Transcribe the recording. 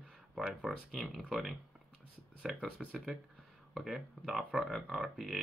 Applying for a scheme, including sector specific, okay, Dafra and RPA.